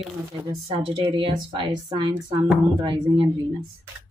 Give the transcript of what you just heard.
Messages, Sagittarius, fire sign, Sun, Moon, Rising and Venus.